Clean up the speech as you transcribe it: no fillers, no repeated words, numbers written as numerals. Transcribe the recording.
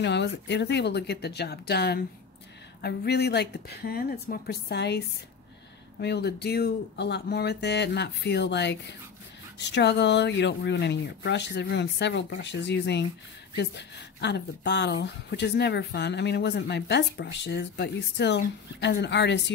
You know, I was able to get the job done. I really like the pen. It's more precise. I'm able to do a lot more with it and not feel like struggle. You don't ruin any of your brushes. I ruined several brushes using just out of the bottle, which is never fun. I mean, it wasn't my best brushes, but you still, as an artist,